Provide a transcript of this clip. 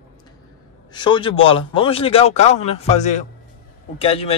Show de bola. Vamos ligar o carro, né? Fazer o que é de melhor.